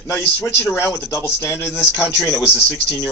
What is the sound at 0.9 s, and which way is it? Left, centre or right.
Speech, left.